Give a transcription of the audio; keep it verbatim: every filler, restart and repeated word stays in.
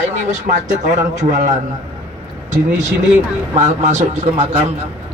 Ini wis macet orang jualan. Di sini ma- masuk ke makam.